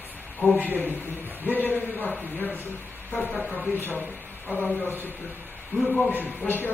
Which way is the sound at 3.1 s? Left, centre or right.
Left.